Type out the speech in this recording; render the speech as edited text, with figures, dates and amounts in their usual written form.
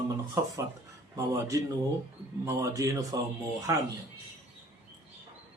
Man khaffat mawazinuhu fa ummuhu hamiyah.